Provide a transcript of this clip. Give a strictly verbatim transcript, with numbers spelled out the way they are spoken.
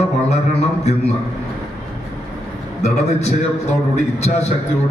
വളരണം എന്ന് ദൃഢനിശ്ചയത്തോടുകൂടി, ഇച്ഛാശക്തിയോട്.